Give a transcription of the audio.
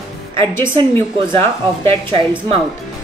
adjacent mucosa of that child's mouth.